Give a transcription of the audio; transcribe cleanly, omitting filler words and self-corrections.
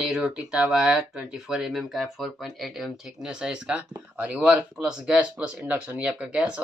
ये रोटी तवा है, 24 mm का है, 4.8 mm थिकनेस है इसका। और ये work plus gas plus induction, ये आपका गैस।